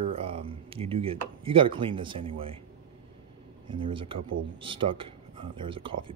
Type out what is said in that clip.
You got to clean this anyway. And there is a couple stuck. There is a coffee.